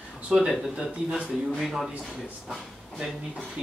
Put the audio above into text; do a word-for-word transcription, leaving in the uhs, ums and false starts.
So that the dirtiness, the urine, all this get stuck. Then need to clean.